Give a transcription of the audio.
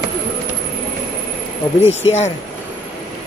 O, bilis, CR.